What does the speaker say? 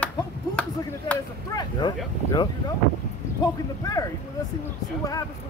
Putin's looking at that as a threat. Yep. Yep. You know, poking the bear. Let's see what happens.